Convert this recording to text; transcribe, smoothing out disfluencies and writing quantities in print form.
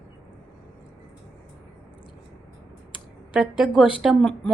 प्रत्येक गोष्ट.